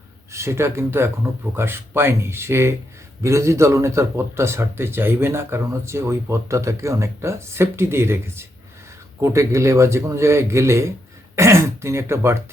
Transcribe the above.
সেটা কিন্তু এখনও প্রকাশ পায়নি। সে বিরোধী দলনেতার পদটা ছাড়তে চাইবে না, কারণ হচ্ছে ওই পদটা তাকে অনেকটা সেফটি দিয়ে রেখেছে। কোর্টে গেলে বা যে কোনো জায়গায় গেলে তিনি একটা বাড়তি।